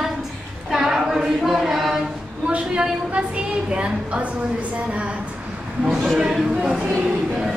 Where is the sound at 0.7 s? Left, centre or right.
Centre.